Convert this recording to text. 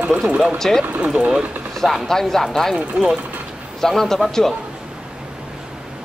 Đối thủ đâu chết. Ui rồi, giảm thanh, giảm thanh. Ui rồi, giáng năng thập bát chưởng.